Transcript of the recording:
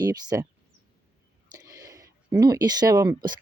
і все. Ну, і ще вам.